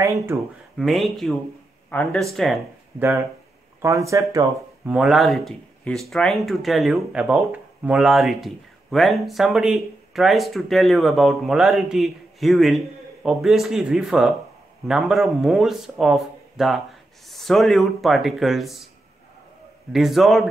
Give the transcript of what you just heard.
Trying to make you understand the concept of molarity. He is trying to tell you about molarity. When somebody tries to tell you about molarity, he will obviously refer number of moles of the solute particles dissolved.